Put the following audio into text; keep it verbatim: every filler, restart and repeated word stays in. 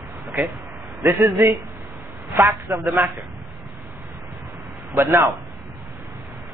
Okay? This is the facts of the matter. But now,